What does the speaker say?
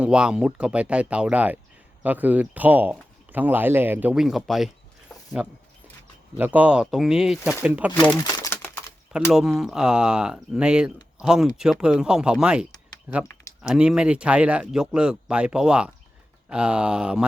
ว่างมุดเข้าไปใต้เตาได้ ก็คือท่อทั้งหลายแหล่จะวิ่งเข้าไป นะครับ แล้วก็ตรงนี้จะเป็นพัดลม ในห้องเชื้อเพลิงห้องเผาไหม้นะครับ อันนี้ไม่ได้ใช้แล้วยกเลิกไปเพราะว่า มัน